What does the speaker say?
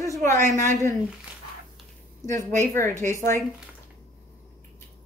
This is what I imagine this wafer tastes like.